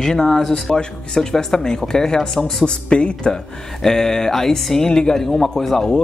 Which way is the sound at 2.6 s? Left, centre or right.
Left.